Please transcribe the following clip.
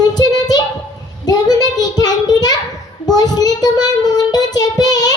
শুনছো না যে? দেবো নাকি ঠান্ডুরা, বসলে তোমার মুন্ডু চেপে।